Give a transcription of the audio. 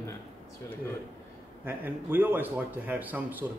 It's really good. And we always like to have some sort of